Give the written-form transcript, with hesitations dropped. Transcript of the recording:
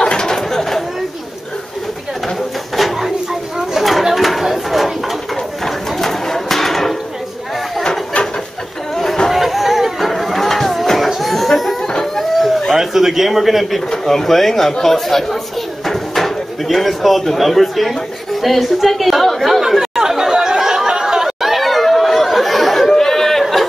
All right, so the game we're going to be playing, the game is called the Numbers Game. 네, 숫자 게임.